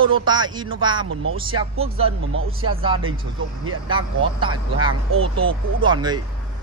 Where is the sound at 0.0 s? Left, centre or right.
Centre.